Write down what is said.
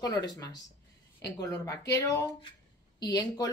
Colores más. En color vaquero y en color.